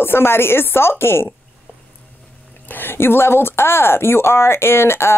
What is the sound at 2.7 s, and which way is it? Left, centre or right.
Speech, left.